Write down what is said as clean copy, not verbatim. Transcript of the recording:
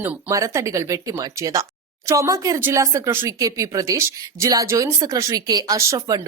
മരത്തടികൾ വെട്ടിമാറ്റിയത്. Trauma care ജില്ലാ secretary KP Pradesh, ജില്ലാ joint secretary K Ashraf.